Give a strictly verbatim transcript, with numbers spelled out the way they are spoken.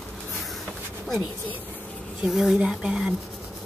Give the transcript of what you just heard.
What is it? Is it really that bad?